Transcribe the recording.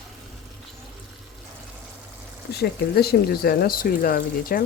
Bu şekilde şimdi üzerine su ilave edeceğim.